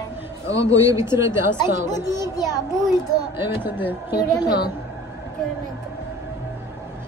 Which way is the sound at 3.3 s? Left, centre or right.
Centre.